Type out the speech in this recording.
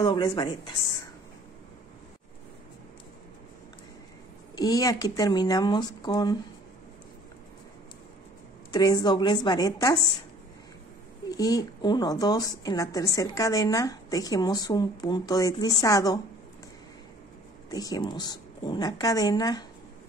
Dobles varetas. Y aquí terminamos con 3 dobles varetas y 1, 2 en la tercera cadena tejemos un punto deslizado, tejemos una cadena.